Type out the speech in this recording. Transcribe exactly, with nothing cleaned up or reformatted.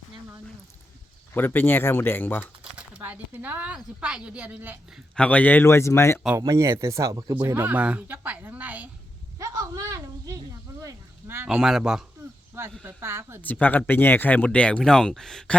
ยังน้อยหนึง บ่ได้ไปแย่ไข่มดแดงบ่ สบายดีพี่น้องสิไปอยู่เดียวนี่แหละ หากว่ายายรวยสิมาออกมาแย่แต่เช้าบ่คือบ่เห็นออกมา อยู่จะไปทางไหน แล้วออกมาแล้วเมื่อกี้นะไปด้วยนะ มา ออกมาแล้วบ่ ว่าสิไปปลาเพิ่น สิพากันไปแย่ไข่มดแดงพี่น้องไข่